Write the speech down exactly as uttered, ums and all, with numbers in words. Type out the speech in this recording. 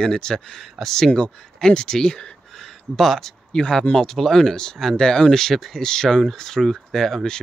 And it's a, a single entity, but you have multiple owners, and their ownership is shown through their ownership.